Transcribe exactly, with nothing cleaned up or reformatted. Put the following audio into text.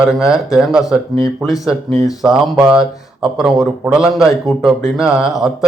பாருங்க, தேங்காய் சட்னி, புளி சட்னி, சாம்பார், அப்புறம் ஒரு புடலங்காய் கூட்டு அப்படின்னா அத்தனை.